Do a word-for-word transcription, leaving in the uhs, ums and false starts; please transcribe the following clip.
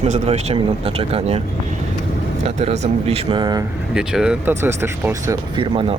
Za dwadzieścia minut na czekanie. A teraz zamówiliśmy, wiecie, to, co jest też w Polsce, firma na